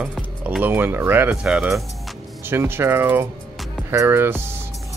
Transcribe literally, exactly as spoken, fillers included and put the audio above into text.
Alolan Rattata, Chinchou, Paras,